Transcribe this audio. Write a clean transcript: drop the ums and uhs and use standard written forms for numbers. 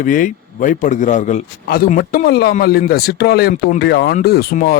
தேவியை வழிபடுகிறார்கள். அது மட்டுமல்லாமல் இந்த சிற்றாலயம் தோன்றிய ஆண்டு சுமார்